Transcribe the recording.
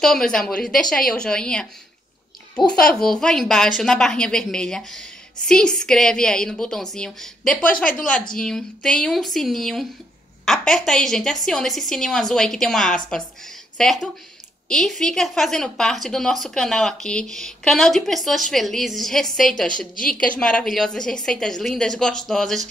Então, meus amores, deixa aí o joinha. Por favor, vai embaixo na barrinha vermelha. Se inscreve aí no botãozinho. Depois vai do ladinho, tem um sininho. Aperta aí, gente, aciona esse sininho azul aí que tem uma aspas, certo? E fica fazendo parte do nosso canal aqui. Canal de pessoas felizes, receitas, dicas maravilhosas, receitas lindas, gostosas.